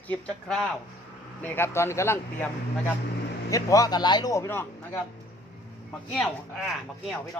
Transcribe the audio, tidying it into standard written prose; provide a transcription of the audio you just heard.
คลิปจักคราว นี่ครับตอนนี้กำลังเตรียมนะครับเห็ดเพาะกับหลายโลพี่น้องนะครับ มาแก้วมาแก้วพี่น้อง